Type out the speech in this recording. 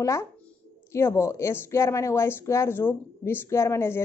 কি হ'ব? এ স্কুৱেৰ মানে ৱাই স্কুৱেৰ যোগ বি স্কুৱেৰ মানে জেড।